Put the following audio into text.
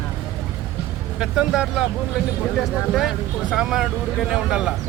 పెత్తందారులు ఆ భూములన్నీ కొట్టేస్తుంటే ఒక సామాన్యుడు ఊరికనే ఉండాల.